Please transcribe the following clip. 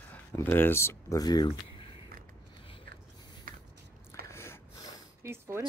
And there's the view. Peaceful, isn't